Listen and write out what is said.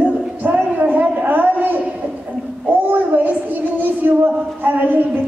Turn your head early, and always, even if you have a little bit.